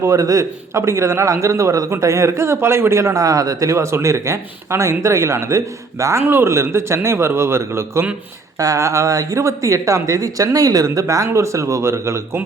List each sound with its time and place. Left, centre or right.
0.0 s a man's voice: right
6.2 s a man's voice: right
8.5 s a man's voice: right